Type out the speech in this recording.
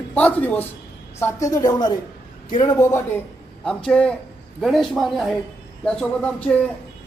5 दिवस सातत्य ठेवणारे किरण बोबाटे, आमचे गणेश माने आहेत, त्यासोबत आमचे.